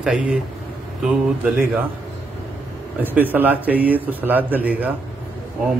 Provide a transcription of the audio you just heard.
चाहिए तो डलेगा, इस पर सलाद चाहिए तो सलाद डलेगा और।